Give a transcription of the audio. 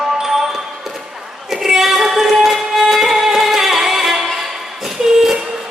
รักแรก ที่